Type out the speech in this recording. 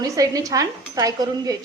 दोन्ही साईडने छान फ्राय करून घ्यायचे.